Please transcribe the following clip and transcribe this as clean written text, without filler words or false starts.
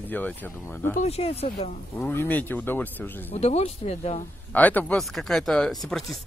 Делаете, я думаю, да? Ну, получается, да. Вы имеете удовольствие в жизни. Удовольствие, да. А это у вас какая-то сепаратистская.